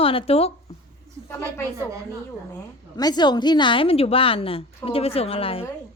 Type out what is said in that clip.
นะตุ๊ก ก็มันไปส่งอันนี้อยู่ไหม ไม่ส่งที่ไหนมันอยู่บ้านน่ะ มันจะไปส่งอะไร โทรหามันเลย